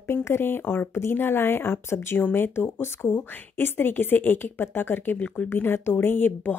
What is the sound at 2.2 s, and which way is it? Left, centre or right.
Speech, left.